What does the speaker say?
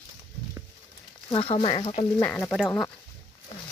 ว่าเขามาเขาก็มีหมาแล้วปะดอกเนาะ